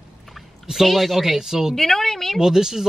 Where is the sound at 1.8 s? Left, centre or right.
Centre.